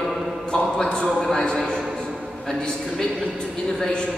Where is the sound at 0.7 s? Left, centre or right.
Centre.